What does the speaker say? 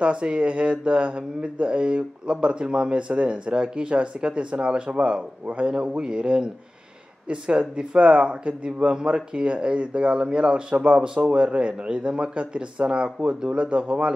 Taasi ay ahayd mid ay la bartilmaameysadeen saraakiishaasi ka tirsan Al-Shabaab, waxayna ugu yeereen iska difaac kadib markii ay dagaalamayaal Al-Shabaab soo weerareen ciidamo ka tirsanaa kuwa dowladda Soomaaliya.